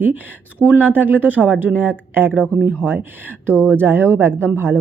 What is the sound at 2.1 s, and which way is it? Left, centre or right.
Speech, right.